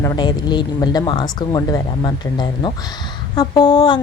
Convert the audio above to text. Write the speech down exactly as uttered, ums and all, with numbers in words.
നമ്മുടെ ഏതെങ്കിലും എനിമലിന്റെ മാസ്കും കൊണ്ട് വരാൻ പറഞ്ഞിട്ടുണ്ടായിരുന്നു. അപ്പോൾ.